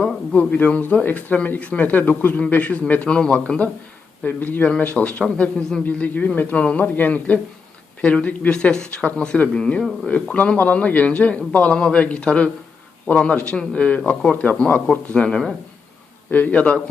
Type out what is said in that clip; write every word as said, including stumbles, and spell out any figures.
Bu videomuzda Extreme X M T dokuz bin beş yüz metronom hakkında bilgi vermeye çalışacağım. Hepinizin bildiği gibi metronomlar genellikle periyodik bir ses çıkartmasıyla biliniyor. Kullanım alanına gelince bağlama veya gitarı olanlar için akort yapma, akort düzenleme ya da